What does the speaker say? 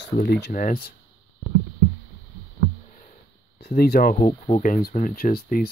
For the Legionnaires. So these are Hawk Wargames miniatures. These